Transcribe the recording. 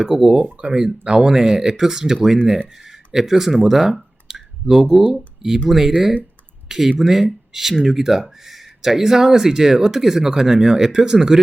거고, 그러면 나오네. fx 진짜 구했네. fx는 뭐다? 로그 2분의 1에 k분의 16이다. 자, 이 상황에서 이제 어떻게 생각하냐면 fx는